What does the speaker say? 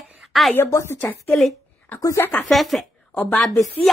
a yɛbɔ so kyaskele, Akosua Kafɛɛfɛ, ɔbaa besia.